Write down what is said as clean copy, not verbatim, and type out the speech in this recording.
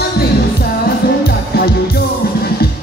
Ni nusa sundak kayuyo.